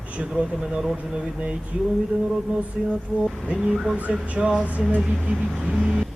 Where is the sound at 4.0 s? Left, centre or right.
Right.